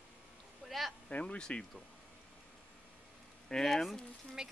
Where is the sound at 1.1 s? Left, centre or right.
Left.